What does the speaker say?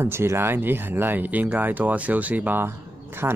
看起来你很累，应该多休息吧。看。